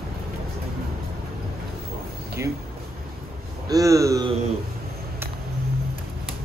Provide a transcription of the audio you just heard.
Cute. Ooh.